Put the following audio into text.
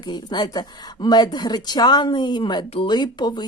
Такий, знаєте, мед гречаний, мед липовий.